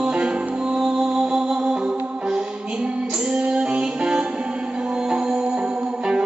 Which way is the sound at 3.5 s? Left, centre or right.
Right.